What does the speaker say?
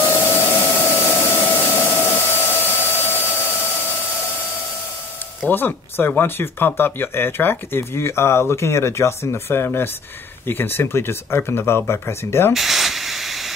Awesome. So once you've pumped up your AirTrac, if you are looking at adjusting the firmness, you can simply just open the valve by pressing down.